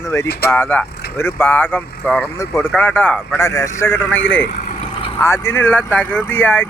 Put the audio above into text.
വരി പാത ഒരു ഭാഗം തുറന്ന് കൊടുക്കണം കേട്ടോ. ഇവിടെ രക്ഷ കിട്ടണമെങ്കിലേ അതിനുള്ള തകൃതിയായിട്ട്.